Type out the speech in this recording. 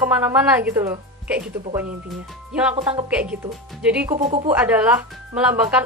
Kemana-mana gitu loh. Kayak gitu pokoknya intinya. Yang aku tangkap kayak gitu. Jadi kupu-kupu adalah melambangkan.